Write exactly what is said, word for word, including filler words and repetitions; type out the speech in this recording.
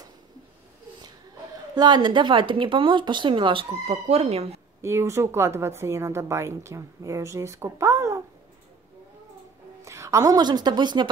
Ладно, давай, ты мне поможешь? Пошли милашку покормим. И уже укладываться ей надо баиньки. Я уже искупала. А мы можем с тобой сегодня.